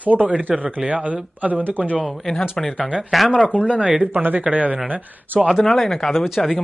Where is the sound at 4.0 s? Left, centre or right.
Right.